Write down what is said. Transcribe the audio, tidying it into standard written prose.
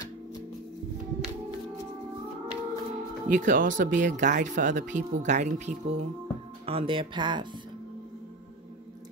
You could also be a guide for other people, guiding people on their path.